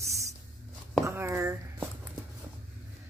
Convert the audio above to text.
Our